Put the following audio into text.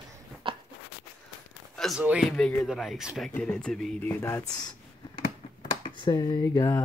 That's way bigger than I expected it to be, dude. That's Sega.